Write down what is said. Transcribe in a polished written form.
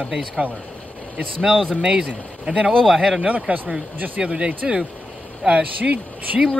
Base color. It smells amazing. And then, oh, I had another customer just the other day too. She